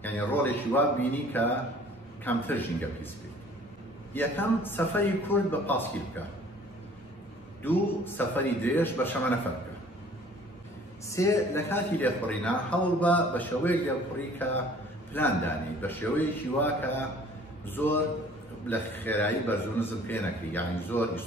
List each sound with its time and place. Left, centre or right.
0.0 s a man's voice: centre
4.1 s a man's voice: centre
7.6 s a man's voice: centre
11.1 s a man's voice: centre